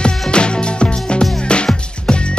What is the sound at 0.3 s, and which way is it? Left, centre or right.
Music, left.